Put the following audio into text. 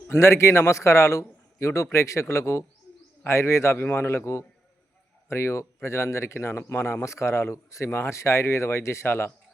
అందరికీ నమస్కారాలు. యూట్యూబ్ ప్రేక్షకులకు, ఆయుర్వేద అభిమానులకు మరియు ప్రజలందరికీ మా నమస్కారాలు. శ్రీ మహర్షి ఆయుర్వేద వైద్యశాల.